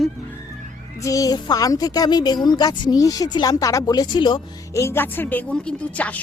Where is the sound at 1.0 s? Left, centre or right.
Centre.